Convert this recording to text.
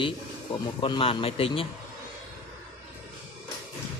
Của một con màn máy tính nhé.